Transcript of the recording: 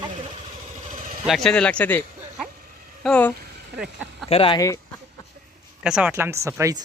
लक्षात आहे, लक्षात आहे. हो, खरं आहे. कसा वाटला आमचा सरप्राईज?